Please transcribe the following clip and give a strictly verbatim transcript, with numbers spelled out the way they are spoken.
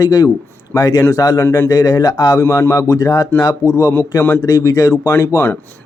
થઈ ગયું. માહિતી અનુસાર લંડન જઈ રહેલા આ વિમાનમાં ગુજરાતના પૂર્વ મુખ્યમંત્રી વિજય રૂપાણી પણ.